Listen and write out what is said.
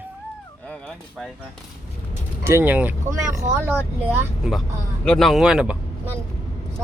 เออกำลังสิไปไป เจ๊งยังไง คุณแม่ขอรถเหลือ บ่ เอ่อ รถน้องง่วนน่ะบ่ มัน